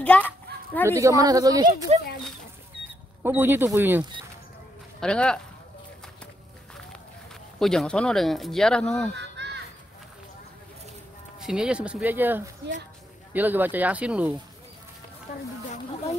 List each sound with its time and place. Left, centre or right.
0.0 s a child's voice: centre
0.8 s speech: centre
3.2 s speech: centre
5.0 s speech: centre
7.5 s speech: centre
9.1 s caw: right
11.4 s speech: centre